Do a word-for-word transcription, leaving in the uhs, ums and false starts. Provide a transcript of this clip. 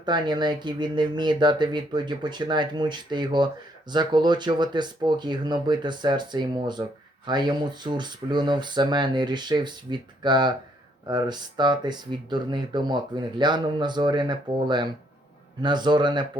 Питання, на які він не вміє дати відповіді, починають мучити його, заколочувати спокій, гнобити серце й мозок. Хай йому цур, сплюнув Семен і рішив свідка статись від дурних думок. Він глянув на зоряне поле, на зоряне поле.